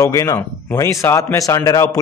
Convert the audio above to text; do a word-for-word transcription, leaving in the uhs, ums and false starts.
ना। वहीं साथ में सांडेराव।